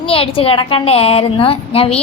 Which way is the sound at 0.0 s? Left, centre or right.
Left.